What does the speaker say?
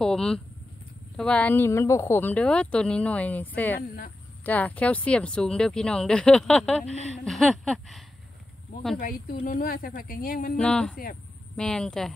ขม แต่ว่าอันนี้มันบ่ขมเด้อ ตัวนี้หน่อยนี่แซ่บ มันเนาะ จ้ะ แคลเซียมสูงเด้อพี่น้องเด้อ มัน หมกใส่ผักอีตู่นัวๆ ใส่ผักกะแยงมัน เนาะ มันก็แซ่บ แม่นจ้ะ